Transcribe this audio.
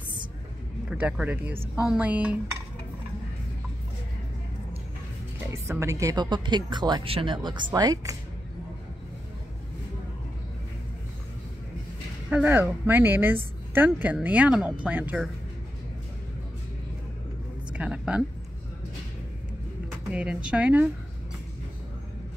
For decorative use only. Okay, somebody gave up a pig collection, it looks like. Hello, my name is Duncan, the animal planter. It's kind of fun. Made in China.